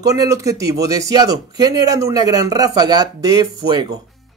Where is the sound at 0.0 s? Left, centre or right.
Centre.